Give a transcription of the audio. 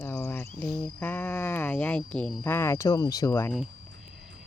สวัสดีค่ะยายกินผ้าชมสวน